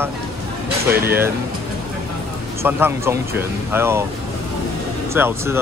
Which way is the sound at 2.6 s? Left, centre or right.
Centre.